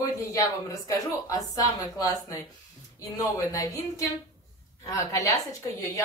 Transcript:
Сегодня я вам расскажу о самой классной и новой новинке. Колясочка Йоя.